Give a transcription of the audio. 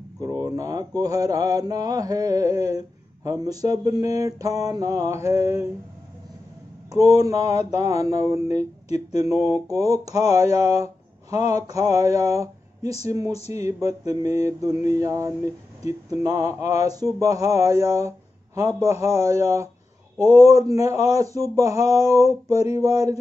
Corona को हराना है, हम सब ने ठाना है। कोरोना दानव ने कितनों को खाया, हाँ खाया। इस मुसीबत में दुनिया ने कितना आंसू बहाया, हाँ बहाया। और न आंसू बहाओ परिवार।